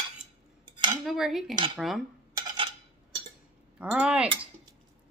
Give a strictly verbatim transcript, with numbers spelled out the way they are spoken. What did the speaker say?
I don't know where he came from. All right.